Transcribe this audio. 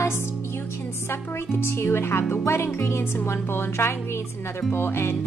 You can separate the two and have the wet ingredients in one bowl and dry ingredients in another bowl and